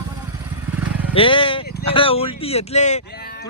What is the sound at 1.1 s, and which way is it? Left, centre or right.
Speech, centre.